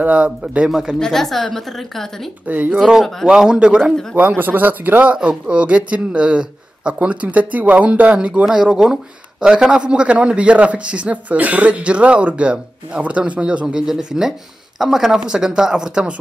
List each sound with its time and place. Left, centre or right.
0.0 s a man's voice: centre
0.9 s a woman's voice: centre
2.4 s speech: centre
2.7 s a man's voice: centre
4.4 s a man's voice: right